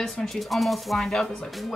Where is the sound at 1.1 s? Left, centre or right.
Centre.